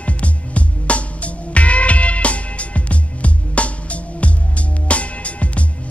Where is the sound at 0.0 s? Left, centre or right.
Left.